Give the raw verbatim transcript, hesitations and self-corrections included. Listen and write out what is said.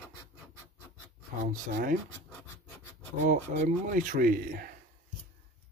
pound sign, or a money tree.